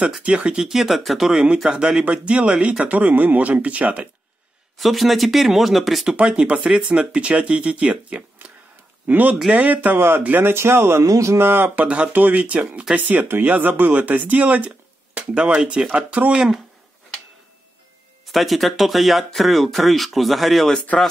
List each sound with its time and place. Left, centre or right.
0.2 s speech: right; by 1.4 s centre
1.8 s speech: centre
4.7 s speech: centre
6.1 s speech: right
9.0 s speech: right
9.9 s speech: right
11.3 s speech: right
11.8 s speech: right
15.3 s speech: right
18.2 s speech: centre